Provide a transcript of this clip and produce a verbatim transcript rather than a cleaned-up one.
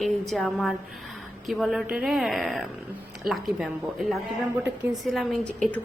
এই যে আমার কি বলে ওটারে, লাকি ব্যাম্বো। এই লাকি ব্যাম্বোটা কিনছিলাম এই যে এটুকু।